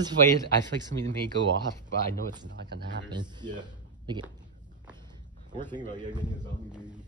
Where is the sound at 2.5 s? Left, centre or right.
Right.